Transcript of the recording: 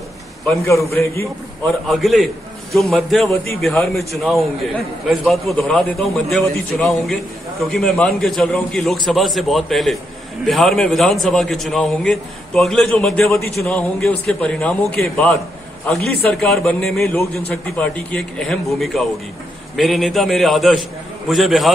बनकर उभरेगी। और अगले जो मध्यवर्ती बिहार में चुनाव होंगे, मैं इस बात को दोहरा देता हूं, मध्यवर्ती चुनाव होंगे, क्योंकि मैं मान के चल रहा हूं कि लोकसभा से बहुत पहले बिहार में विधानसभा के चुनाव होंगे, तो अगले जो मध्यवर्ती चुनाव होंगे उसके परिणामों के बाद अगली सरकार बनने में लोक जनशक्ति पार्टी की एक अहम भूमिका होगी। मेरे नेता, मेरे आदर्श मुझे बिहार।